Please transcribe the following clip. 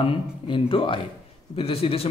1 into I. இப்போ இது.